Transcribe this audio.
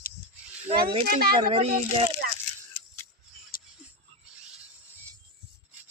We are waiting for very eager.